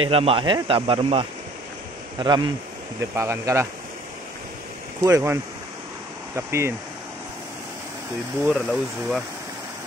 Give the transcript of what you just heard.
Lamah hetah Burma ram depah kan kal a, khuai khuan ka pin tuibur a lo zu a.